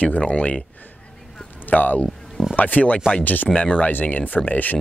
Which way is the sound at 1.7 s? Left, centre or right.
Left.